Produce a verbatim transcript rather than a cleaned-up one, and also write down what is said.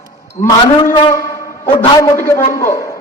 মাননীয় প্রধানমন্ত্রীকে বলবো।